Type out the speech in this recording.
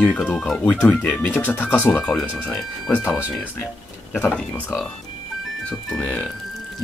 いかどうかは置いといて、めちゃくちゃ高そうな香りがしましたね。これ楽しみですね。じゃあ食べていきますか。ちょっとね、